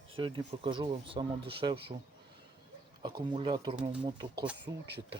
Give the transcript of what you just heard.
Сьогодні покажу вам саму дешевшу акумуляторну мотокосу чи.